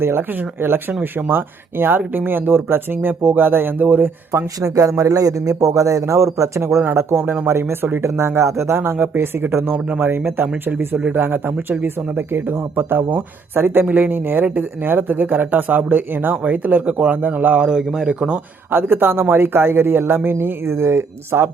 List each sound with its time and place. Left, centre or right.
0.0 s speech: right
4.6 s a man's voice: right
6.8 s speech: right
8.4 s speech: right
13.8 s speech: right
17.6 s speech: centre
18.7 s speech: right